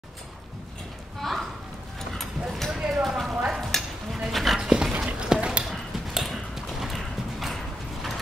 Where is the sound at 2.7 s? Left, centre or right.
Centre.